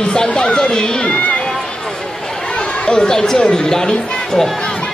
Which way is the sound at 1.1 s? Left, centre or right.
Left.